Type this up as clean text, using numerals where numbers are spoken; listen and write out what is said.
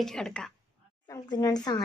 കിടക്കാം. നമുക്ക് ഇതിനൊരു സാധനം.